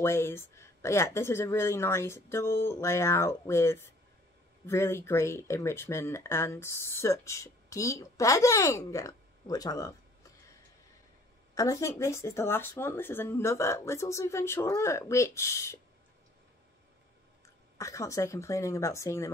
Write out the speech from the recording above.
Always. But yeah, this is a really nice double layout with really great enrichment and such deep bedding, which I love. And I think this is the last one. This is another little Zooventura, which I can't say complaining about seeing them.